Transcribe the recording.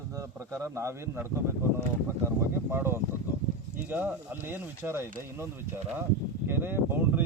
ಪ್ರಕಾರ ನಾವೇನು ನಡ್ಕೋಬೇಕು ಅನ್ನೋ ಪ್ರಕಾರವಾಗಿ ಮಾಡುವಂಥದ್ದು. ಈಗ ಅಲ್ಲಿ ಏನು ವಿಚಾರ ಇದೆ, ಇನ್ನೊಂದು ವಿಚಾರ, ಕೆರೆ ಬೌಂಡ್ರಿ.